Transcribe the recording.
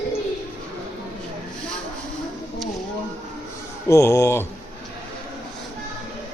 Ого.